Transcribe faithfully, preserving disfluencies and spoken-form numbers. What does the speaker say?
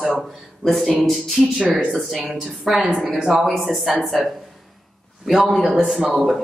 Listening to teachers, listening to friends. I mean, there's always this sense of we all need to listen a little bit.